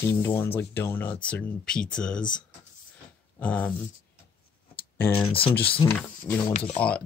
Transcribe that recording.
Themed ones like donuts and pizzas. And some, you know, ones with